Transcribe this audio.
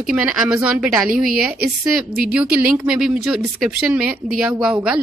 कि मैंने अमेज़न पे डाली हुई है। इस वीडियो के लिंक में भी जो डिस्क्रिप्शन में दिया हुआ होगा।